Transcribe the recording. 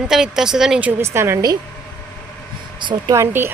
ఎంత విత్ వస్తుందో నేను చూపిస్తానండి. సో 20.